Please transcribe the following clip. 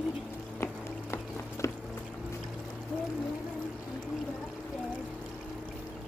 (no speech)